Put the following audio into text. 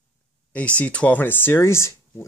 AC1200 series.